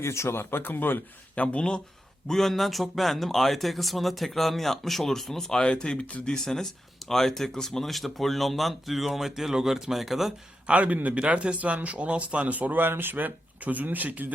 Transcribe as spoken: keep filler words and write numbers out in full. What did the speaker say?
Geçiyorlar. Bakın böyle. Yani bunu bu yönden çok beğendim. A Y T kısmında tekrarını yapmış olursunuz. A Y T'yi bitirdiyseniz A Y T kısmının işte polinomdan trigonometriye, logaritmaya kadar her birinde birer test vermiş, on altı tane soru vermiş ve çözümlü şekilde.